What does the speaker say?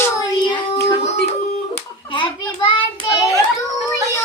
You. Happy birthday to you.